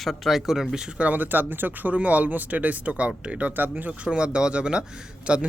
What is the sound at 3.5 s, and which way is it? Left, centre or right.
Speech, right.